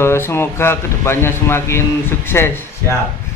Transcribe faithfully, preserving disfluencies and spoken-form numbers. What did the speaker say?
Semoga kedepannya semakin sukses. Siap.